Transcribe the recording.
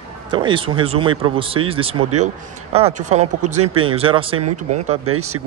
Então é isso, um resumo aí pra vocês desse modelo. Ah, deixa eu falar um pouco do desempenho. 0 a 100 muito bom, tá? 10 segundos.